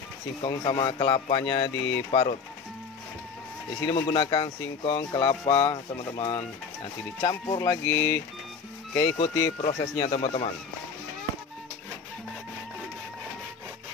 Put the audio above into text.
Singkong sama kelapanya diparut. Di sini menggunakan singkong, kelapa, teman-teman. Nanti dicampur lagi. Oke, ikuti prosesnya, teman-teman.